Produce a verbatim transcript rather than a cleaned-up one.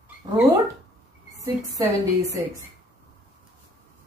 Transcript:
Root six seventy six.